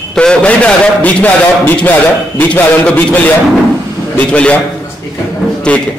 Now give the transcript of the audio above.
तो वहीं पे आ जाओ, बीच में आ जाओ, बीच में आ जाओ, बीच में आ जाओ, उनको बीच में ले आओ, बीच में ले आओ, ठीक है।